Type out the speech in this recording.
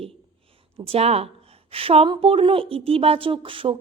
যা সম্পূর্ণ ইতিবাচক।